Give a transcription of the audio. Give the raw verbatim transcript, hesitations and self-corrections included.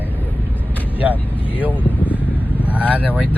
Yan, yun. Ah, ito.